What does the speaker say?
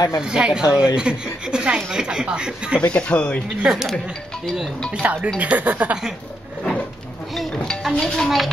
มันเป็นกระเทย ไม่ใช่มันรู้จักเปล่า มันเป็นกระเทย นี่เลย เป็นสาวดุน เฮ้ยอันนี้ทำไม